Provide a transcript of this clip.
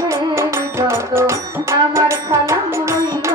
যত আমার সালাম রইল।